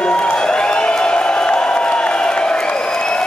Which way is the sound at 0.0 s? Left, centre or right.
Left.